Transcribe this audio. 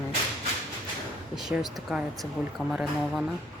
І ще ось така цибулька маринована.